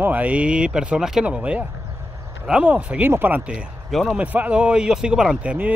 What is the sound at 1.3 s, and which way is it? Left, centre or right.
Speech, centre.